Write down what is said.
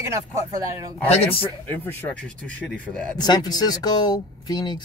Enough cut for that. I don't Our infrastructure is too shitty for that. San Francisco, Phoenix.